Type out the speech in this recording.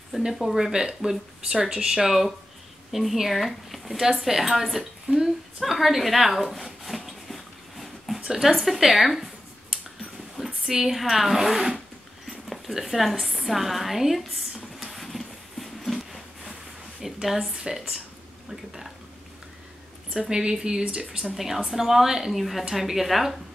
The nipple rivet would start to show in here. It does fit. How is it? It's not hard to get out. So it does fit there. Let's see how, does it fit on the sides? It does fit. Look at that. So if maybe if you used it for something else in a wallet and you had time to get it out,